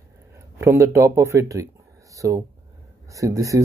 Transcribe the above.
From the top of a tree. So see, this is